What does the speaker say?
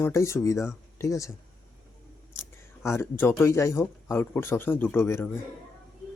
নেওয়াটাই সুবিধা, ঠিক আছে? আর যতই যাই হোক, আউটপুট সবসময় দুটো বেরোবে।